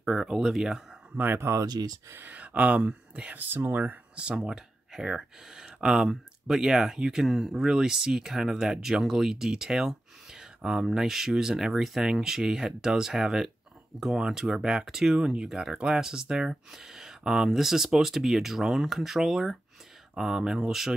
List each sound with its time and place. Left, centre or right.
0.0 s speech: centre
1.1 s speech: right
1.4 s speech: right
2.1 s speech: right
2.4 s speech: right
4.1 s speech: centre